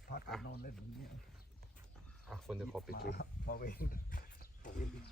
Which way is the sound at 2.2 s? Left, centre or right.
Centre.